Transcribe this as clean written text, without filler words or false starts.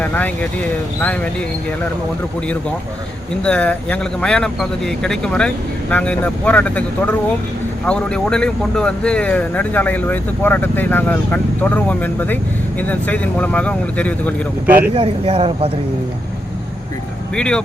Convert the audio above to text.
நியாயம் கேட்டி நியாயம் வேண்டி இங்கே எல்லாருமே ஒன்று கூடி இருக்கோம். இந்த எங்களுக்கு மயானம் பகுதி கிடைக்கும் வரை நாங்கள் இந்த போராட்டத்துக்கு தொடருவோம். அவருடைய உடலையும் கொண்டு வந்து நெடுஞ்சாலையில் வைத்து போராட்டத்தை நாங்கள் தொடருவோம் என்பதை இந்த செய்தியின் மூலமாக உங்களுக்கு தெரிவித்துக் கொள்கிறோம். அதிகாரிகள் யார் யார் பார்த்துருக்கீங்க? வீடியோ.